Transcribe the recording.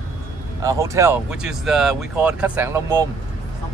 Hotel, which is we call it khách sạn Long Môn.